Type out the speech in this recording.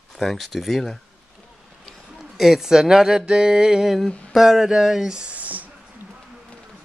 Thanks to Vila. It's another day in paradise.